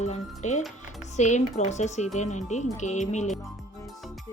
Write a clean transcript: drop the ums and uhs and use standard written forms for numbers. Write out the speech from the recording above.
అంటే same process ఇదేనండి, ఇంకేమీ లేదు.